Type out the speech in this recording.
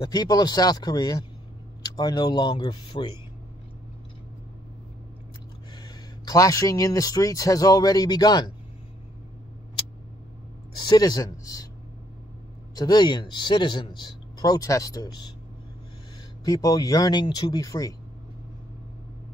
The people of South Korea are no longer free. Clashing in the streets has already begun. Citizens, civilians, citizens, protesters, people yearning to be free.